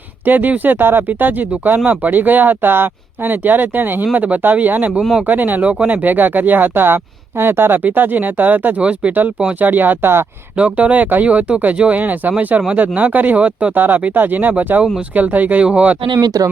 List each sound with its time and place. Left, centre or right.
0.3 s speech: right
7.9 s speech: right
8.8 s speech: right
9.6 s speech: right
10.6 s speech: right
13.7 s speech: right